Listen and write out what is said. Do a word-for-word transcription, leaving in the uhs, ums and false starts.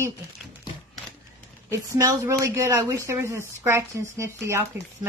It smells really good. I wish there was a scratch and sniff so y'all could smell.